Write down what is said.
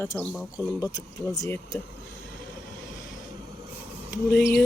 Zaten balkonum batık bir vaziyette. Burayı